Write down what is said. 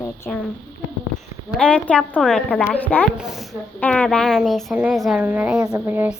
Evet, yaptım arkadaşlar. Eğer beğendiyseniz yorumlara yazabilirsiniz.